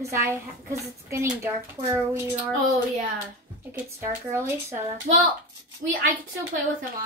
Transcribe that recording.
Because it's getting dark where we are. Oh yeah. It gets dark early, so that's well, I can still play with him.